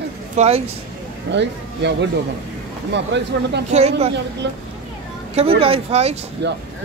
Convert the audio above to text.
Five. Right? Yeah, window. அம்மா price பண்ண தான் போகணும் அதுக்குள்ள. Can we buy five? Yeah.